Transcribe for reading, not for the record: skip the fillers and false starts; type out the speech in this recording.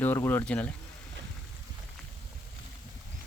Door కూడా original.